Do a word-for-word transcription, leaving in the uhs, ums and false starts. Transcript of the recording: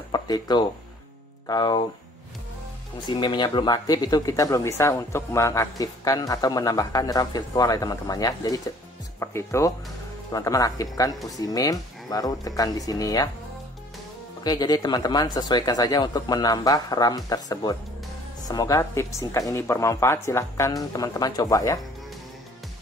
Seperti itu. Kalau fungsi meme-nya belum aktif, itu kita belum bisa untuk mengaktifkan atau menambahkan RAM virtual ya teman-teman ya. Jadi seperti itu, teman-teman aktifkan fungsi meme, baru tekan di sini ya. Oke, jadi teman-teman sesuaikan saja untuk menambah RAM tersebut. Semoga tips singkat ini bermanfaat. Silahkan teman-teman coba ya.